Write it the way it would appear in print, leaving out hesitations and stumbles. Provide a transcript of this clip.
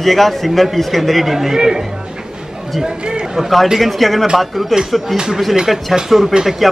लीजिएगा, single piece के अंदर ही डील नहीं करते हैं जी। और कार्डिगन्स की अगर मैं बात करूँ तो 130 रुपये से लेकर 600 रुपये तक की।